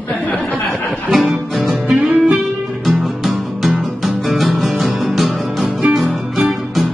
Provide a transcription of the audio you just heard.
(no speech)